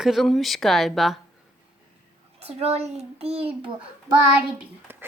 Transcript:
Kırılmış galiba. Troll değil bu. Barbie.